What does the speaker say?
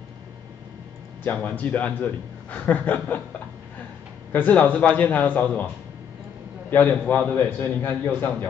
讲完记得按这里。可是老师发现它要少什么？标点符号，对不对？所以你看右上角。